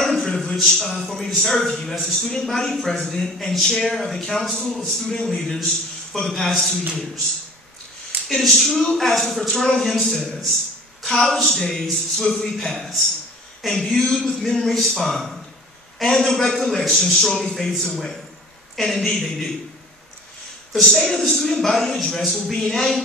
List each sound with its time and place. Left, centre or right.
0.0 s a sound: centre
0.5 s a man's voice: centre
8.3 s a woman's voice: centre
11.0 s a sound: centre
11.2 s a man's voice: centre
17.4 s a man's voice: centre
17.6 s a man's voice: centre
20.8 s a man's voice: centre